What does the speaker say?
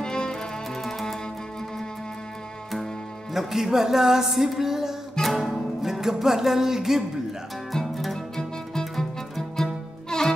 نبكي بلا سبلة، نتقبل القبلة.